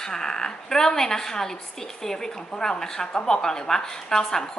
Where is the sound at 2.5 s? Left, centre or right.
Centre.